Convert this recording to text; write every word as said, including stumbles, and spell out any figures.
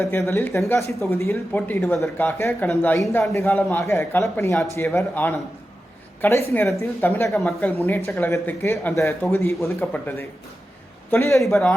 தேர்தலில் தென்காசி தொகுதியில் போட்டியிடுவதற்காக கடந்த ஐந்தாண்டு காலமாக களப்பணியாற்றியவர் ஆனந்த். கடைசி நேரத்தில் தமிழக மக்கள் முன்னேற்றக் கழகத்துக்கு அந்த தொகுதி ஒதுக்கப்பட்டது. தொழிலதிபர்.